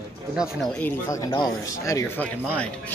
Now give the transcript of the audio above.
But not for no 80 fucking dollars. Out of your fucking mind.